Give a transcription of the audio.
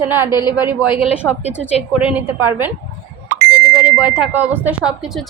না, delivery boy গেলে সব কিছু চেক করে নিতে পারবেন। ডেলিভারি বয় থাকা অবস্থায় সব কিছু।